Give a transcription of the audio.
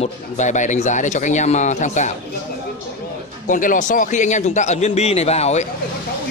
Một vài bài đánh giá để cho các anh em tham khảo. Còn cái lò xo khi anh em chúng ta ấn viên bi này vào ấy.